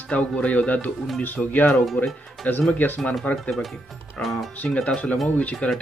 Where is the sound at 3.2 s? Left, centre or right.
Left.